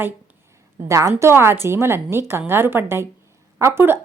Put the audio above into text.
దాంతో ఆ చీమలన్నీ కంగారు పడ్డాయి. అప్పుడు.